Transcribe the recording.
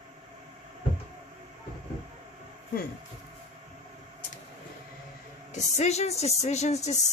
Decisions, decisions, decisions.